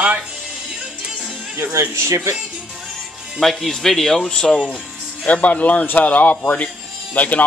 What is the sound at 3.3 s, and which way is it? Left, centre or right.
Speech, centre.